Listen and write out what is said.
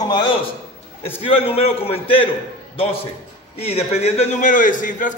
2. Escriba el número como entero, 12. Y dependiendo del número de cifras.